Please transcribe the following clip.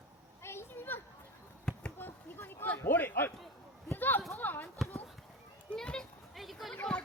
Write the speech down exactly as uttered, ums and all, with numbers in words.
아니 이십이 번. 이거 이거 이거. 머리! 아! 윤서 저거 안 떠줘. 아니 이거 이거.